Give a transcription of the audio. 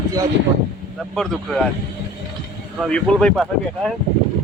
જબ્બર દુઃખ આજ. વિપુલભાઈ પાસે બેઠા છે.